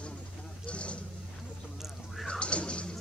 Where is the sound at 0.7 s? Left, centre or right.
Left.